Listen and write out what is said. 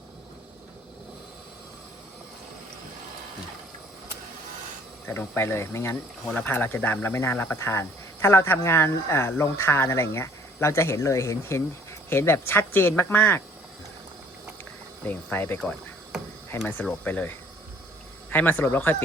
ใส่ลงไปเลย ไม่งั้นโหระพาเราจะดำแล้วไม่น่ารับประทาน ถ้าเราทำงานโรงทานอะไรอย่างเงี้ย เราจะเห็นเลย เห็นแบบชัดเจนมากๆ เร่งไฟไปก่อน ให้มันสลบไปเลย ให้มันสลบแล้วค่อยปิด